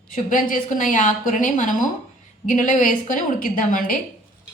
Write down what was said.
శుభ్రం చేసుకున్న ఈ ఆకుకూరని మనము గిన్నెలో వేసుకొని ఉడికిద్దామండి.